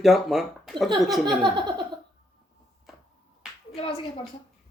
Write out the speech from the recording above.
Yapma. Hadi koçum benim. Yemezlik yaparsa.